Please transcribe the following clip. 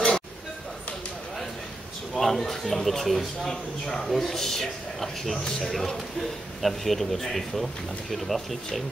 And number 2, Woods Athlete Sale. Never heard of Woods before, never heard of Athlete Sale.